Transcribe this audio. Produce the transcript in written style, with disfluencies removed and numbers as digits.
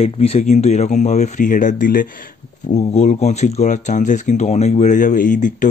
Set পিসে কিন্তু এরকমভাবে ফ্রি হেডার দিলে গোল কনসিড করার চান্সেস কিন্তু অনেক বেড়ে যাবে। এই দিকটাও।